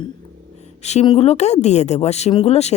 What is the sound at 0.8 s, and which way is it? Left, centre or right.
A woman's voice, centre.